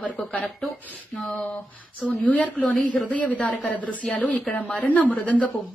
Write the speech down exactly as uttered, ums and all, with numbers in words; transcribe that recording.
వరకు correct. So New York లోని హృదయ విదారకర దృశ్యాలు. ఇక్కడ మరణ మృదంగపు.